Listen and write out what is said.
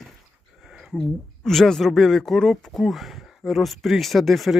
Вже зробили коробку, розпрігся диференціал.